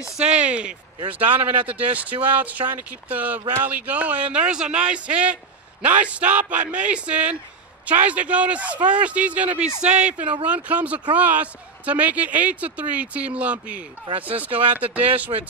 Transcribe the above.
Safe. Here's Donovan at the dish, 2 outs, trying to keep the rally going. There's a nice hit. Nice stop by Mason. Tries to go to first. He's going to be safe, and a run comes across to make it 8-3, Team Lumpy. Francisco at the dish with